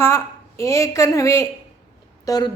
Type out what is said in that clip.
हा एक नव्हे तर.